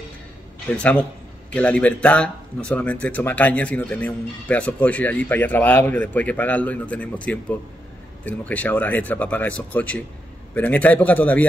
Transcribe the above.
Pensamos que la libertad no solamente es tomar caña, sino tener un pedazo de coche allí para ir a trabajar, porque después hay que pagarlo y no tenemos tiempo, tenemos que echar horas extra para pagar esos coches. Pero en esta época todavía.